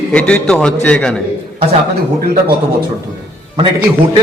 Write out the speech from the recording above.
এটাই তো হচ্ছে এখানে। আচ্ছা, আপনাদের হোটেলটা কত বছর ধরে? মানে এটা কি হোটেল?